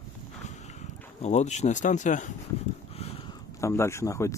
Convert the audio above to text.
Лодочная станция. Там дальше находится.